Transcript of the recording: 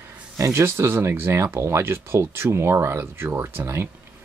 And just as an example, I just pulled two more out of the drawer tonight.